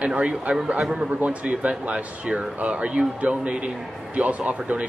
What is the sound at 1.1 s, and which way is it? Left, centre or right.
Speech, right.